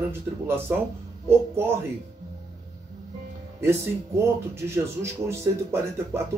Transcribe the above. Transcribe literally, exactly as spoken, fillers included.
Grande tribulação, ocorre esse encontro de Jesus com os cento e quarenta e quatro.